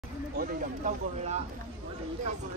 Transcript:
我哋就唔兜過去啦，我哋兜過去。